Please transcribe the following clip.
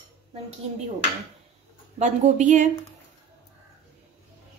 नमकीन भी हो गए। बंद गोभी है।